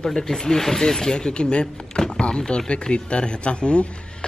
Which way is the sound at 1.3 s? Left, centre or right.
Left.